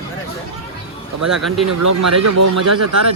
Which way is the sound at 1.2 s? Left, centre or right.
Centre.